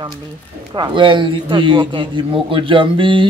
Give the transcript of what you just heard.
Well, the Moko Jumbie.